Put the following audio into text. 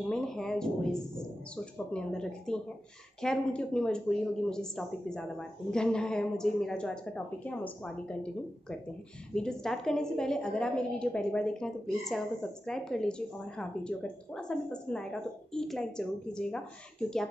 Women हैं जो इस सोच को अपने अंदर रखती हैं। खैर उनकी अपनी मजबूरी होगी, मुझे इस टॉपिक पे ज़्यादा बात नहीं करना है। मुझे मेरा जो आज का टॉपिक है हम उसको आगे कंटिन्यू करते हैं। वीडियो स्टार्ट करने से पहले अगर आप मेरी वीडियो पहली बार देख रहे हैं तो प्लीज़ चैनल को सब्सक्राइब कर लीजिए और हाँ, वीडियो अगर थोड़ा सा भी पसंद आएगा तो एक लाइक ज़रूर कीजिएगा, क्योंकि आप।